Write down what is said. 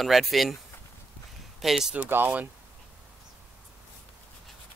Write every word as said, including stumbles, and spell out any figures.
Redfin. Peter's still going.